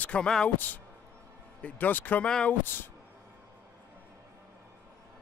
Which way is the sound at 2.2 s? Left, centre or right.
Centre.